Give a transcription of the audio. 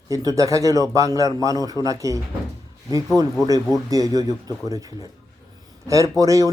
কিন্তু দেখা গেল বাংলার মানুষ ওনাকে বিপুল ভোটে ভোট দিয়ে জয়যুক্ত করেছিলেন। এরপরেই।